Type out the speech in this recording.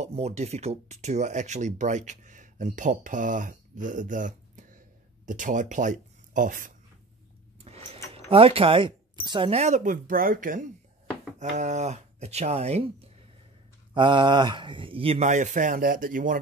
More difficult to actually break and pop the tie plate off. Okay, so now that we've broken a chain, you may have found out that you wanted